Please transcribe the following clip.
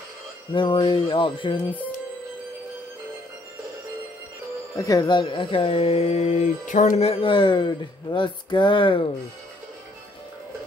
Memory options. Okay, tournament mode. Let's go.